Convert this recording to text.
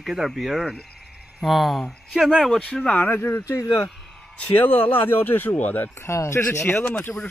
给点别人的。啊。现在我吃咋呢？就是这个茄子、辣椒，这是我的。看，这是茄子吗？这不是。